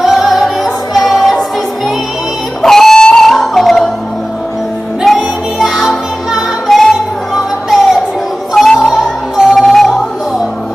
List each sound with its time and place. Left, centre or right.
0.0 s music: centre
2.6 s music: centre
5.0 s music: centre